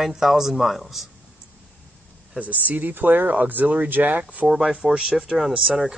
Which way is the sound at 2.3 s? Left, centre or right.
Right.